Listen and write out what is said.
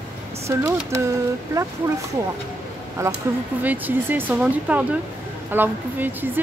Ce lot de plats pour le four, alors que vous pouvez utiliser, ils sont vendus par deux. Alors vous pouvez utiliser.